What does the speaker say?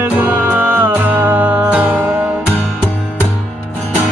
가라.